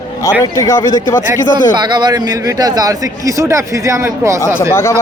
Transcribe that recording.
আরো একটি গাভী দেখতে পাচ্ছি, কি জাতের? বাঘাবাড়ি মিল্কভিটা জার্সি, কিছুটা ফ্রিজিয়ানের ক্রস আছে।